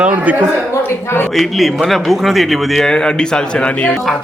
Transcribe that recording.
તીખું ઇડલી. મને ભૂખ નથી એટલી બધી, અડી સાલ છે નાની એવી.